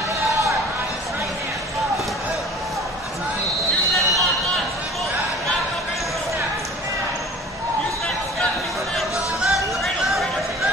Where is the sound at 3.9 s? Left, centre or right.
Centre.